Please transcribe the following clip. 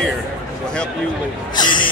Here will help you with any.